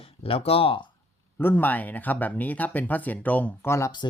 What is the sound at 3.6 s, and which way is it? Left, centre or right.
Speech, left.